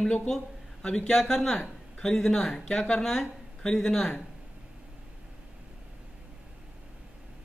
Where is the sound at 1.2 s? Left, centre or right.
Centre.